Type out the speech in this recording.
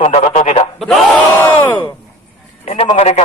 Sunda, betul tidak? Betul. Ini mengerikan.